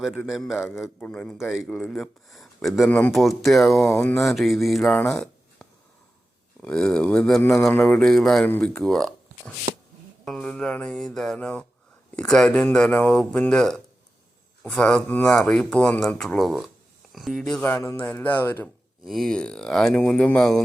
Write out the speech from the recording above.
അവരുടെയും ബാങ്ക് അക്കൗണ്ടിലും കൈകളിലും വിതരണം പൂർത്തിയാകാവുന്ന രീതിയിലാണ് വിതരണ നടപടികൾ ആരംഭിക്കുക. ാണ് ഇക്കാര്യം ധനവകുപ്പിന്റെ ഭാഗത്തുനിന്ന് അറിയിപ്പ് വന്നിട്ടുള്ളത്. വീഡിയോ കാണുന്ന എല്ലാവരും ഈ ആനുകൂല്യം വാങ്ങുന്ന.